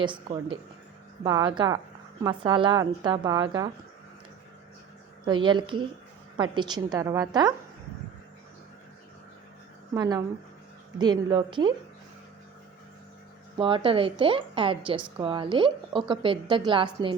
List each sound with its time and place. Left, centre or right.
0.0 s a woman's voice: centre
5.2 s a woman's voice: centre
9.9 s a woman's voice: centre
13.6 s a woman's voice: centre